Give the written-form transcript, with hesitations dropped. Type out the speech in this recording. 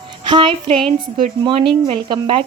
Hi friends, good morning, welcome back.